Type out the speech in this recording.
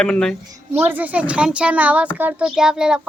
म्हणणं आहे? मोर जसे छान छान आवाज करतो ते आपल्याला.